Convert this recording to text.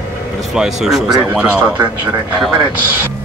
But this flight is so short, it's like 1 hour. Start engine in few minutes.